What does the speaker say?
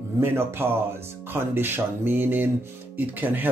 Menopause condition, meaning it can help.